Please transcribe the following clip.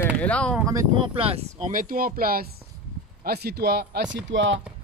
Et là, on remet tout en place. On met tout en place. Assis-toi, assis-toi.